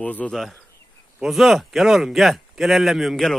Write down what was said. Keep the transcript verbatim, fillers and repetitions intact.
Bozo da. Bozo gel oğlum gel. Gel ellemiyorum gel oğlum.